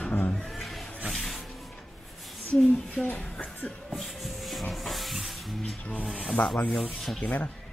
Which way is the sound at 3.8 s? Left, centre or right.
Centre.